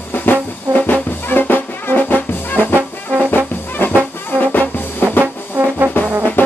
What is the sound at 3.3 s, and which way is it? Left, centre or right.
Brass instrument, left.